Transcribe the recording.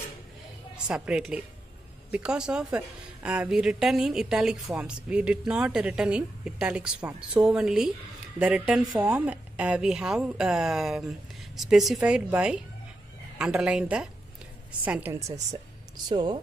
separately. Because of we written in italic forms, we did not written in italics form. So only the written form we have specified by underline the sentences. So.